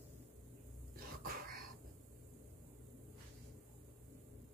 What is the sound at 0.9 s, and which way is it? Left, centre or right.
Cough, right.